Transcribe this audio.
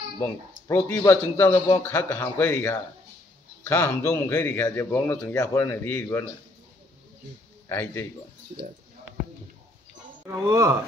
Bong protiba chwng tamo bo kha kaham khe rikha, kha hamjakmung khe rikha je borokno chwng yapharnai ri rwna. Hai tei bo. O.